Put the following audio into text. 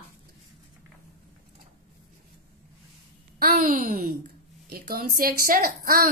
अंग। ये कौन से अक्षर?